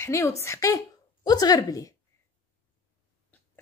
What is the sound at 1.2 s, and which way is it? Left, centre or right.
Speech, left.